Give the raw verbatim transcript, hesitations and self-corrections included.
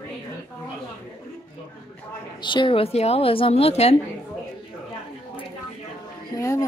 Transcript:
Share with y'all as I'm looking. We have